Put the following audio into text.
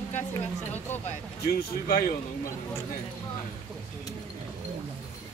昔は純粋培養の馬なんでね。